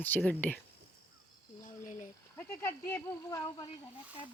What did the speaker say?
गड्डे. लावलेले आहेत. ते गड्डे.